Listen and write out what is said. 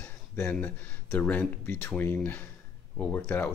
Then the rent between, we'll work that out.